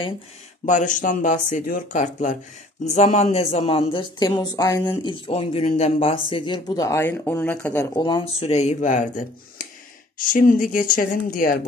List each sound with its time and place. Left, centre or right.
0.7 s speech: left